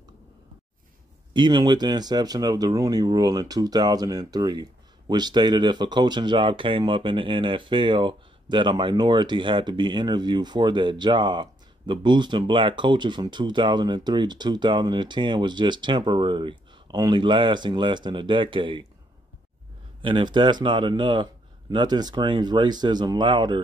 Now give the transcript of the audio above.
Even with the inception of the Rooney Rule in 2003, which stated if a coaching job came up in the NFL that a minority had to be interviewed for that job, the boost in black coaches from 2003 to 2010 was just temporary, only lasting less than a decade. And if that's not enough, nothing screams racism louder